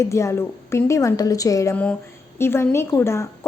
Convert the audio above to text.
నైవేద్యాలు, పిండి వంటలు చేయడము, ఇవన్నీ కూడా.